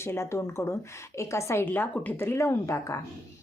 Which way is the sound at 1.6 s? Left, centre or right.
Left.